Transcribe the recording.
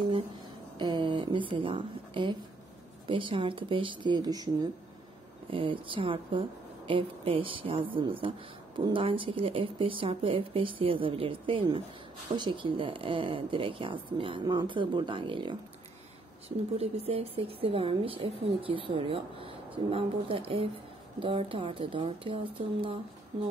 Yine mesela f5 artı 5 diye düşünüp çarpı f5 yazdığımızda bunu da aynı şekilde f5 çarpı f5 diye yazabiliriz, değil mi? O şekilde direkt yazdım yani. Mantığı buradan geliyor. Şimdi burada bize f8'i vermiş, f12'yi soruyor. Şimdi ben burada f4 artı 4 yazdığımda ne